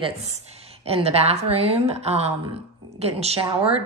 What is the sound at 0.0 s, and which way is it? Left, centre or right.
A woman's voice, centre.